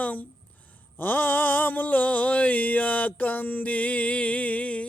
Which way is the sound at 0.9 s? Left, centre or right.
Left.